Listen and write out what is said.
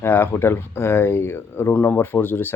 Hotel room number 407।